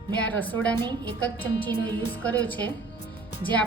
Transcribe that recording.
મેં આ રસોડાની એક જ ચમચીનો યુઝ કર્યો છે, જે.